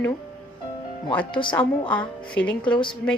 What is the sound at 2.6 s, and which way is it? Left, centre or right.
Speech, left.